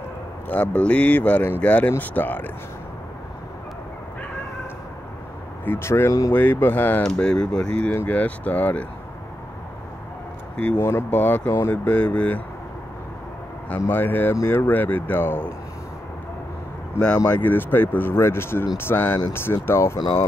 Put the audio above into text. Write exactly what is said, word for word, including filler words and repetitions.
I believe I done got him started. He trailing way behind, baby, but he didn't get started. He wanna bark on it, baby. I might have me a rabid dog. Now I might get his papers registered and signed and sent off and all.